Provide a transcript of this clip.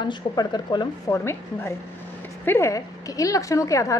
को पढ़कर कॉलम 4 में भरें। फिर है कि इन लक्षणों के आधार।